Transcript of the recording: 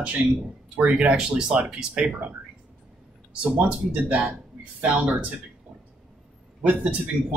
Touching to where you could actually slide a piece of paper underneath. So once we did that, we found our tipping point. With the tipping point,